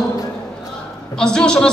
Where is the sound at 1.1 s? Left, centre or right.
Centre.